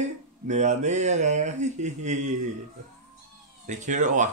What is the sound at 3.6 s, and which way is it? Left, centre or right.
Speech, centre.